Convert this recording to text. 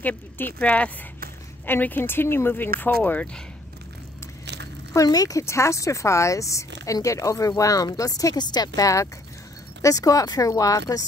Take a deep breath, and we continue moving forward. When we catastrophize and get overwhelmed, let's take a step back. Let's go out for a walk. Let's